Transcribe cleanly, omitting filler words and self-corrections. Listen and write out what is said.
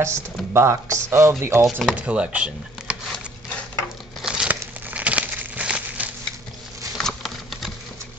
Last box of the Ultimate Collection.